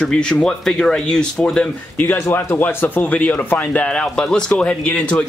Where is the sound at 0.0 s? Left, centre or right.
Centre.